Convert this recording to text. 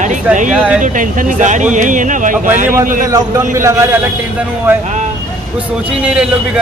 गाड़ी गई होती तो टेंशन नहीं, गाड़ी यही है ना भाई। पहली बात तो लॉकडाउन भी लगा रहे, अलग टेंशन हुआ है, कुछ सोच ही नहीं रहे लोग भी।